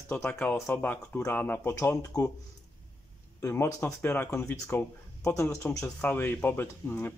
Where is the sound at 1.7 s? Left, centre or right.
Left.